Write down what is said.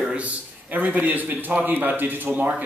Everybody has been talking about digital markets.